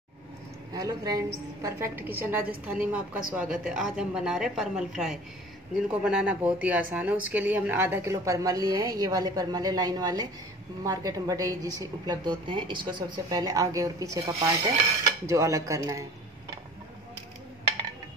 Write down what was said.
Hello friends, perfect kitchen Rajasthani में आपका स्वागत है। आज हम बना रहे हैं परमल फ्राई, जिनको बनाना बहुत ही आसान है। उसके लिए हमने आधा किलो परमल लिए हैं। ये वाले परमल है, लाइन वाले, मार्केट में बड़े इजी से उपलब्ध होते हैं। इसको सबसे पहले आगे और पीछे का पार्ट है जो अलग करना है।